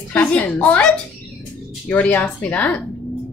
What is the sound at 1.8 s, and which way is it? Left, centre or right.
Speech, left.